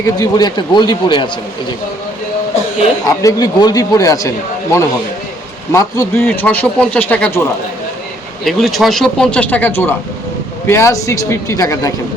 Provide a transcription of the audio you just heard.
থেকে 2 ভরি একটা গোল্ডই পরে আছেন, এই যে আপনি এগুলি গোল্ডই পরে আছেন মনে হবে। মাত্র 650 টাকা জোড়া। এগুলি 650 টাকা জোড়া, পেয়ার 650 টাকা। দেখেন।